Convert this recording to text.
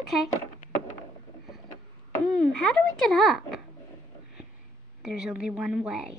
Okay. How do we get up? There's only one way.